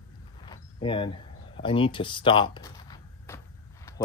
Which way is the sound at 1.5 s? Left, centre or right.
Centre.